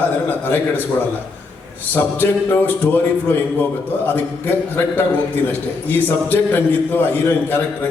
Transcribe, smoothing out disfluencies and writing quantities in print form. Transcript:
ಆದರೆ ನಾನು ತಲೆ ಕೆಡಿಸ್ಕೊಳ್ಳಲ್ಲ. Subject, story flow ಹೆಂಗೆ ಹೋಗುತ್ತೋ ಅದಕ್ಕೆ ಕರೆಕ್ಟಾಗಿ ಹೋಗ್ತೀನಿ ಅಷ್ಟೇ. ಈ ಸಬ್ಜೆಕ್ಟ್ ಹಂಗಿತ್ತು, ಆ ಹೀರೋಯಿನ್ ಕ್ಯಾರೆಕ್ಟರ್.